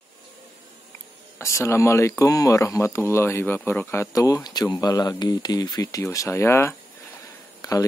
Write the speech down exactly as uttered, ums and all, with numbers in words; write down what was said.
Assalamualaikum warahmatullahi wabarakatuh. Jumpa lagi di video saya. Kali